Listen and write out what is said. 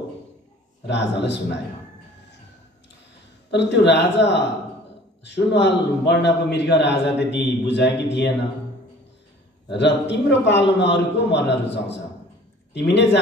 राजालाई सुनायो। तर त्यो राजा सुनवाल वर्णको मृग राजा त्यति बुझाएकी थिएन र तिम्रो पालोमा अरू को मर्न रुचाउँछ, तिमी नै।